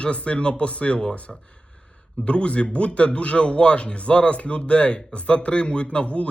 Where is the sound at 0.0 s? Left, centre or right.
Left.